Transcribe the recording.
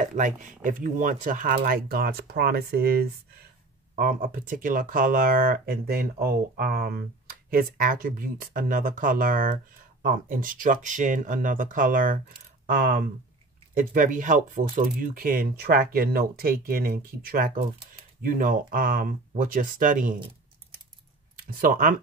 Like if you want to highlight God's promises, a particular color, and then, his attributes, another color, instruction, another color. It's very helpful so you can track your note taking and keep track of, what you're studying. So I'm